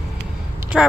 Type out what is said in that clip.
Dry.